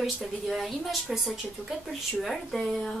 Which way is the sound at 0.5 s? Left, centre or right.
Centre.